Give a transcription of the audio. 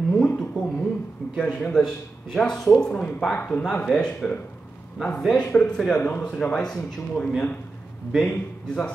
Muito comum que as vendas já sofram impacto na véspera. Na véspera do feriadão você já vai sentir um movimento bem